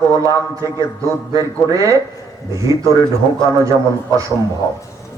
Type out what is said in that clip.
ওলান থেকে দুধ বের করে ভিতরে ঢোকানো যেমন অসম্ভব।